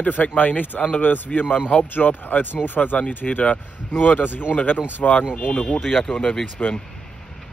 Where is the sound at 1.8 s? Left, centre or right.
Left.